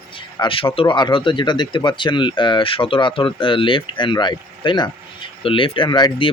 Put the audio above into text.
আর 17 18-তে যেটা দেখতে পাচ্ছেন, 17 18 left and right, তাই না? তো left and right দিয়ে।